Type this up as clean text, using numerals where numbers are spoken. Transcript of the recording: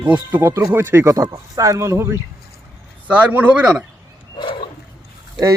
গোস্ত কতটুকু হবে সেই কথা কও। 4 মন হবে। 4 মন হবে না? না। এই।